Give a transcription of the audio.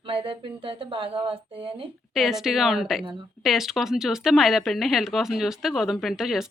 మైదా పిండితో అయితే బాగా వస్తాయని టేస్టీగా ఉంటాయి. టేస్ట్ కోసం చూస్తే మైదా పిండి, హెల్త్ కోసం చూస్తే గోధుమ పిండితో.